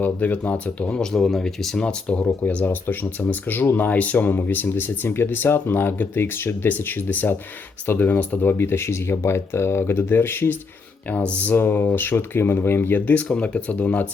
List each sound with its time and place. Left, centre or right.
0.0 s speech: left
1.1 s speech: centre
1.8 s speech: centre
2.6 s speech: left
11.1 s speech: left
11.5 s speech: left